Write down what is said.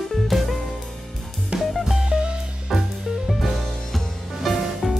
(no speech)